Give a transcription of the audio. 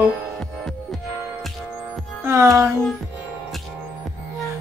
Ai.